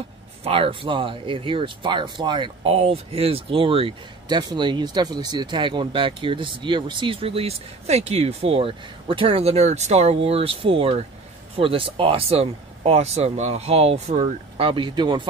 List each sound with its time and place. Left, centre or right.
0.4 s speech: right